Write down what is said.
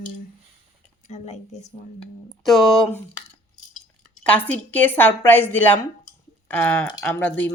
I like this one more. তো কাসিবকে surprise দিলাম আমরা দুই।